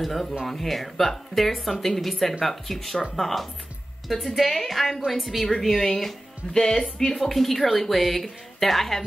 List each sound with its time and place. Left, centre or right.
0.0 s speech: centre
6.5 s speech: centre
7.1 s speech: centre